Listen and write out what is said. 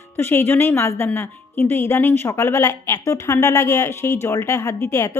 তো সেই জন্যই মাজতাম না। কিন্তু ইদানিং সকালবেলা এত ঠান্ডা লাগে, সেই জলটায় হাত দিতে এত।